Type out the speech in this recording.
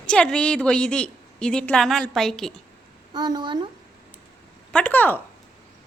Cherry, ఇదిగో ఇది, ఇది ఇట్లా అనాలి పైకి. నువ్వు. పట్టుకో.